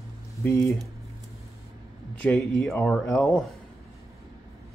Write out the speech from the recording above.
B JERL.